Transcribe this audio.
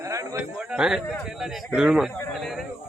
ఇటు చూడమ్మా.